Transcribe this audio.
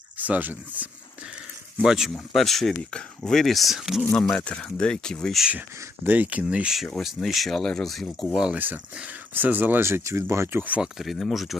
Саженець. Бачимо, перший рік виріс, ну, на метр, деякі вище, деякі нижче, ось нижче, але розгілкувалися. Все залежить від багатьох факторів. Не можуть.